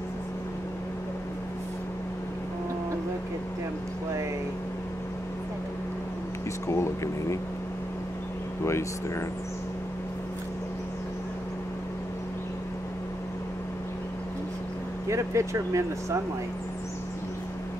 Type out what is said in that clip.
Oh, look at them play. He's cool looking, ain't he? The way he's staring. Get a picture of him in the sunlight.